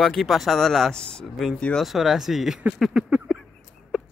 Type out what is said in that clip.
Aquí pasadas las 22 horas y...